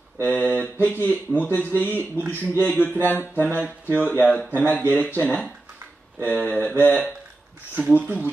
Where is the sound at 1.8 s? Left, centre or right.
Left.